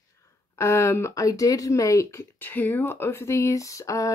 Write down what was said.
I did make two of these.